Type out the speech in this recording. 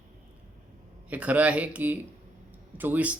हे खरं आहे की 24.